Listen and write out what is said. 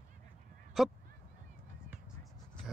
Hop.